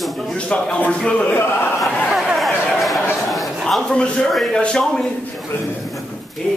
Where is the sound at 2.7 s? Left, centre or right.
Centre.